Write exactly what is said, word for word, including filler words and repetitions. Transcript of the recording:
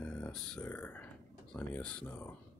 Yes, sir. Plenty of snow.